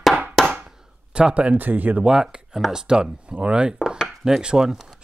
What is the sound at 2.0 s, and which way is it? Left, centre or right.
Speech, centre.